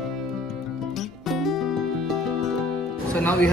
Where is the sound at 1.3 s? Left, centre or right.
Centre.